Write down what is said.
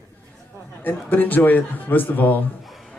But enjoy it, most of all.